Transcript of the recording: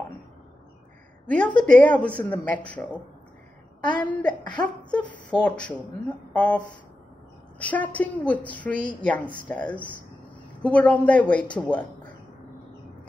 The other day I was in the metro and had the fortune of chatting with three youngsters who were on their way to work.